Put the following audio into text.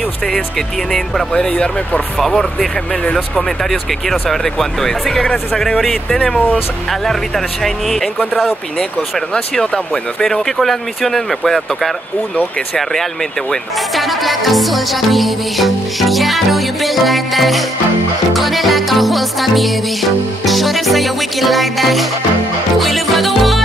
Ustedes que tienen para poder ayudarme, por favor déjenme en los comentarios que quiero saber de cuánto es. Así que gracias a Gregory tenemos al Larvitar Shiny. He encontrado pinecos, pero no ha sido tan bueno. Espero que con las misiones me pueda tocar uno que sea realmente bueno.